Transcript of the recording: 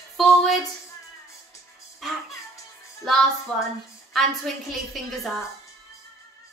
Forward, back, last one, and twinkly fingers up.